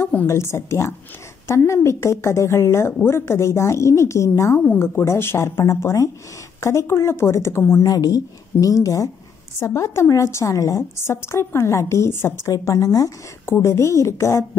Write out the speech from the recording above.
உங்கள் சத்யா. தன்னம்பிக்கை கதைகளில் ஒரு கதை தான் இன்னைக்கு நான் உங்கள் கூட ஷேர் பண்ண போகிறேன். கதைக்குள்ளே போகிறதுக்கு முன்னாடி நீங்கள் சபா தமிழா சேனலை சப்ஸ்கிரைப் பண்ணலாட்டி சப்ஸ்கிரைப் பண்ணுங்கள். கூடவே இருக்க.